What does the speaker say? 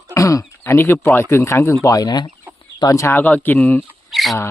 อันนี้คือปล่อยกึ่งขังกึ่งปล่อยนะ ตอนเช้าก็กิน